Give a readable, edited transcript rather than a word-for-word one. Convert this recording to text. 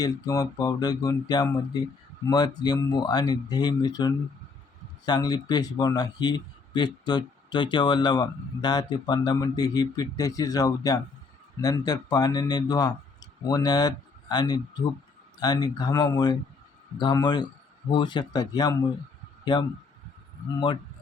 किंवा पावडर घेऊन त्यामध्ये मध, लिंबू आणि दही मिसळून चांगली पेस्ट बनवा. ही पेस्ट त्वचेवर लावा. 10 ते 15 मिनिटे ही पेस्ट तशीच राहू द्या. नंतर पाण्याने धुवा. उन्हाळ्यात आणि धूप आणि घामामुळे घामोळे होऊ शकतात. यामुळे या.